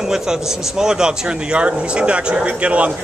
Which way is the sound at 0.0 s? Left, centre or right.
Centre.